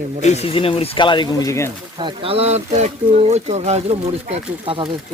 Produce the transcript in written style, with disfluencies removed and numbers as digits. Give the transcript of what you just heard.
এই সিজনে মরিচ কালারই কমেছে কেন? হ্যাঁ, কালারটা একটু ওই চরকা হয়েছিল, মরিচটা একটু কাঁচাতে।